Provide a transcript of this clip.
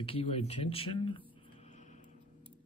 Giiwedin.